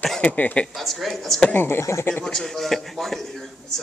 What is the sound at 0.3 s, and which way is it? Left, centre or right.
Speech, left.